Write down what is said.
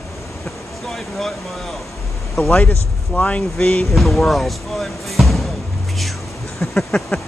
It's not even hurting my arm. The lightest flying V in the world. Lightest flying V in the world.